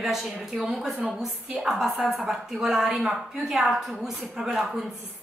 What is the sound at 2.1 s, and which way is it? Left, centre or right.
A woman's voice, centre.